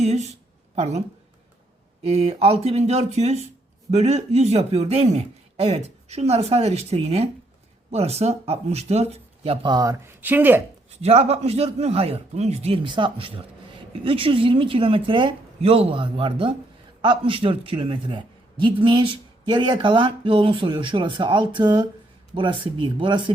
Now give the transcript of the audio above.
100 pardon 6400 bölü 100 yapıyor değil mi? Evet. Şunları sadeleştir yine. Burası 64 yapar. Şimdi cevap 64 mü? Hayır. Bunun %20'si 64. 320 kilometre yol vardı. 64 kilometre gitmiş. Geriye kalan yolunu soruyor. Şurası 6, burası 1, burası.